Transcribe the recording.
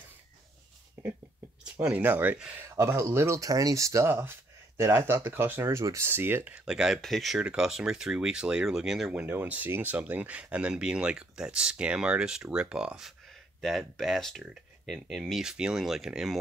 It's funny now, right? About little tiny stuff that I thought the customers would see it. Like, I pictured a customer 3 weeks later looking in their window and seeing something and then being like, that scam artist ripoff, that bastard, and me feeling like an immoral.